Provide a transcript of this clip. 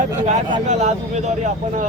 काय सांगाल, आज उमेदवारी आपण?